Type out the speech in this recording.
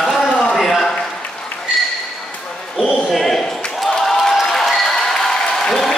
高田川部屋、王鵬。東京。